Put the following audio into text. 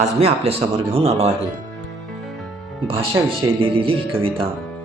आज मी आपल्यासमोर घेऊन आलो आहे भाषाविषयी लिहिलेली ही कविता.